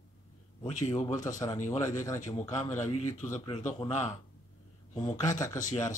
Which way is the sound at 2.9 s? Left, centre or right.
Left.